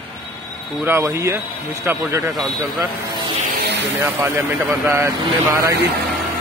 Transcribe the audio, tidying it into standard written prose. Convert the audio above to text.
पूरा वही है, विस्टा प्रोजेक्ट का काम चल रहा है। जो नया पार्लियामेंट बन रहा है, सुनने में आ रहा है कि।